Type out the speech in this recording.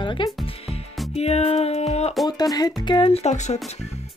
Lage. Ja ootan hetkel taksot.